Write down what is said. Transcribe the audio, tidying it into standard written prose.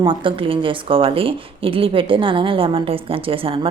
మొత్తం క్లీన్ చేసుకోవాలి. ఇడ్లీ పెట్టి అలానే లెమన్ రైస్ కానీ చేశాను అనమాట.